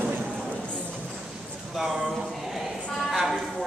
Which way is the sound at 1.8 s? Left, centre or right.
Centre.